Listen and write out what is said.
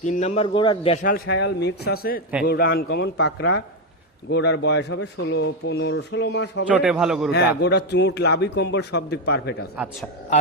3 নম্বর গোড়ার দেশাল সায়াল মিক্স আছে, গরুটা আনকমন পাকড়া, গোড়ার বয়স হবে 15-16 মাস হবে। চোটে ভালো গরুটা। হ্যাঁ, গোড়া চুট লাভি কম্বল সব দিক পারফেক্ট আছে। আচ্ছা।